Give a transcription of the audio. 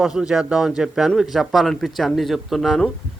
కోసం చేద్దామని చెప్పాను. మీకు చెప్పాలనిపించి అన్నీ చెప్తున్నాను.